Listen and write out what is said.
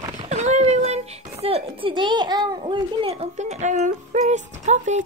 Hello everyone! So today we're gonna open our first Pop It.